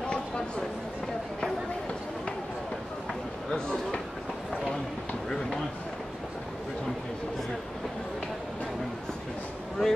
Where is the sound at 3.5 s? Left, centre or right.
Centre.